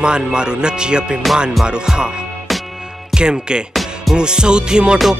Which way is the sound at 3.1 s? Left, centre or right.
Right.